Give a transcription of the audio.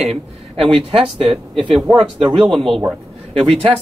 And we test it. If it works, the real one will work. If we test